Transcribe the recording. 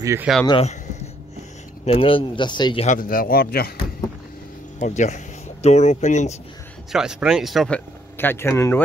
View camera. Then on this side you have the larger of your door openings. It's got a spring to stop it catching in the